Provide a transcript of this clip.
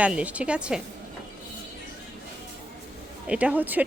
42, ঠিক আছে। এটা হচ্ছে।